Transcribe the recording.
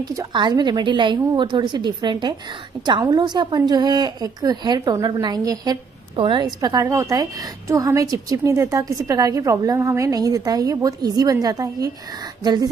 कि जो आज मैं रेमेडी लाई हूँ वो थोड़ी सी डिफरेंट है। चावलों से अपन जो है एक हेयर टोनर बनाएंगे। हेयर टोनर इस प्रकार का होता है जो हमें चिपचिप नहीं देता, किसी प्रकार की प्रॉब्लम हमें नहीं देता है। ये बहुत इजी बन जाता है, ये जल्दी।